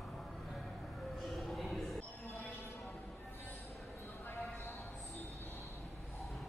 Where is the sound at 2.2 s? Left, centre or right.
Left.